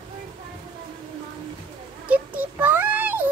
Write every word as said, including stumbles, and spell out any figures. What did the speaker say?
Cutie pie!